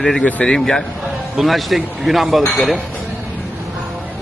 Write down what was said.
Göstereyim gel. Bunlar işte Yunan balıkları.